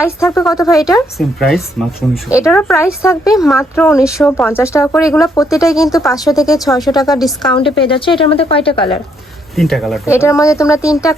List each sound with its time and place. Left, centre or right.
0.0 s speech: centre
1.4 s speech: centre
9.6 s speech: centre